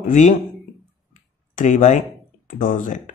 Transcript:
V 3 by dou z.